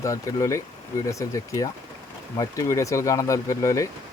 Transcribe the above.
താല്പര്യമുള്ളവർ വീഡിയോസിൽ ചെക്ക് ചെയ്യാം. മറ്റ് വീഡിയോസുകൾ കാണാൻ താല്പര്യമുള്ളവർ.